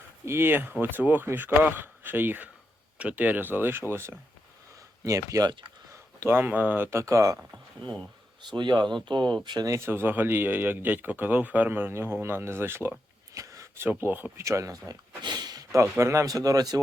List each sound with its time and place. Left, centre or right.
0.3 s speech: right
5.0 s speech: right
6.2 s speech: right
7.0 s speech: right
8.4 s speech: right
9.6 s speech: right
13.3 s a sound: right
14.0 s speech: right
14.3 s speech: right
15.7 s speech: right